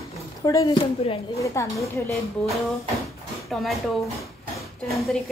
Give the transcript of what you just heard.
थोड्या दिवसांपूर्वी आणले. इकडे तांदूळ ठेवले आहेत, बोरं, टोमॅटो, त्यानंतर इकडे.